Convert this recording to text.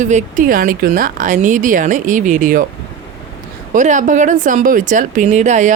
വ്യക്തി കാണിക്കുന്ന അനീതിയാണ് ഈ വീഡിയോ. ഒരു അപകടം സംഭവിച്ചാൽ പിന്നീട്.